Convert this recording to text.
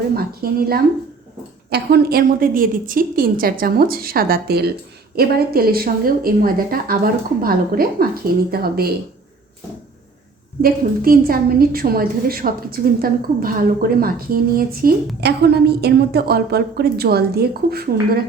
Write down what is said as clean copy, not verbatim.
মাখিয়ে নিলাম। এখন এর মধ্যে দিয়ে দিচ্ছি 3-4 চামচ সাদা তেল। এবারে তেলের সঙ্গেও এই ময়দাটা আবারও খুব ভালো করে মাখিয়ে নিতে হবে। দেখুন, 3-4 মিনিট সময় ধরে সব কিছু কিন্তু আমি খুব ভালো করে মাখিয়ে নিয়েছি। এখন আমি এর মধ্যে অল্প অল্প করে জল দিয়ে খুব সুন্দর।